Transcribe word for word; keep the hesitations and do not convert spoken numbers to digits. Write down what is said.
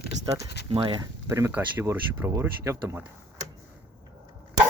Верстат має перемикач ліворуч і праворуч і автомат.